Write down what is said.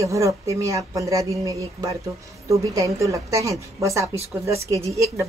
हर हफ्ते में आप 15 दिन में एक बार तो भी टाइम तो लगता है। बस आप इसको 10 केजी एक डब्बा।